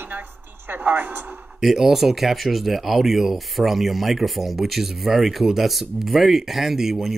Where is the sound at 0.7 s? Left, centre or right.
Right.